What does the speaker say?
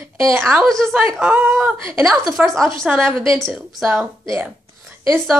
And I was just like, oh. And that was the first ultrasound I ever been to. So, yeah. It's so